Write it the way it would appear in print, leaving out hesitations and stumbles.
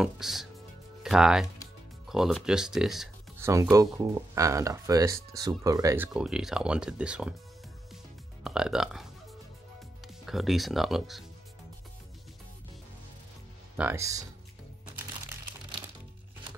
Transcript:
Trunks, Kai, Call of Justice, Son Goku, and our first super rare is Gogeta. I wanted this one. I like that. Look how decent that looks. Nice.